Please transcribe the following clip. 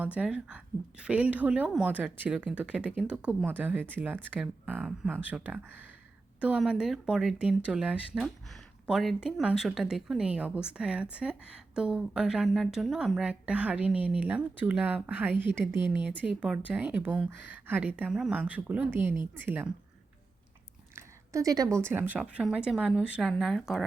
মজার, ফেল্ড হলেও মজার ছিল, কিন্তু খেতে কিন্তু খুব মজা হয়েছিল আজকের মাংসটা। তো আমাদের পরের দিন চলে আসলাম। পরের দিন মাংসটা দেখুন এই অবস্থায় আছে। তো রান্নার জন্য আমরা একটা হাঁড়ি নিয়ে নিলাম, চুলা হাই হিটে দিয়ে নিয়েছি এই পর্যায়ে, এবং হাঁড়িতে আমরা মাংসগুলো দিয়ে নিচ্ছিলাম। তো যেটা বলছিলাম, সব সময় যে মানুষ রান্না করার